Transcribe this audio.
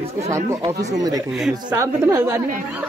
इसको शाम को ऑफिस रूम में देखेंगे। शाम को तुम हल्द्वानी।